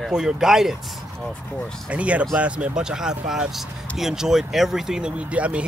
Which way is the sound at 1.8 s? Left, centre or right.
Centre.